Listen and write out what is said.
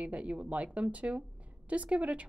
That you would like them to. Just give it a try.